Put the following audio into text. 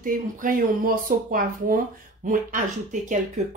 M pran yon mòso pwavwon, mwen ajoute kèlke.